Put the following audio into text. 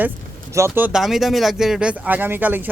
যত দামি দামি লাক্সারি ড্রেস আগামীকাল।